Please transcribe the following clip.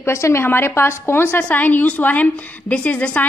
Question में हमारे पास कौन सा साइन यूज हुआ है? This is the sign.